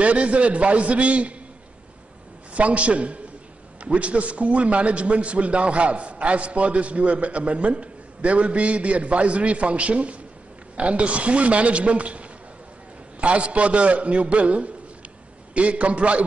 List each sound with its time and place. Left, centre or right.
0.0 s a man's voice: right
2.5 s a man's voice: right